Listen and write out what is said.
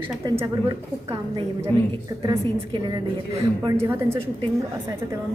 त्यांच्याबरोबर खूप काम नाही आहे, म्हणजे आम्ही एकत्र सीन्स केलेले नाही आहेत, पण जेव्हा त्यांचं शूटिंग असायचं तेव्हा.